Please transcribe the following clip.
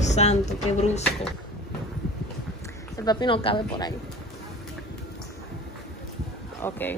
Santo, qué brusco. El papi no cabe por ahí. Ok.